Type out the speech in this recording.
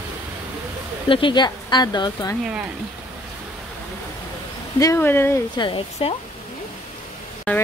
Look, you got adult one here, Ronnie. Do with a little XL.